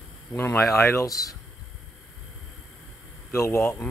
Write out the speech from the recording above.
One of my idols, Bill Walton.